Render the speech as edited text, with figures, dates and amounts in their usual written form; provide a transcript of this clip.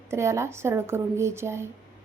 तर याला सरळ करून घ्यायचे आहे.